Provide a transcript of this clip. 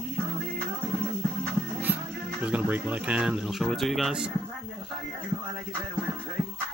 Just gonna break what I can, then I'll show it to you guys.